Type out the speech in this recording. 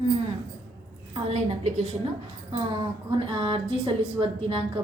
Online application ಅರ್ಜಿ ಸಲ್ಲಿಸುವ ದಿನಾಂಕ.